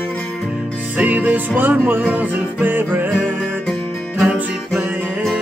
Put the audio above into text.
See, this one was her favorite time she'd play.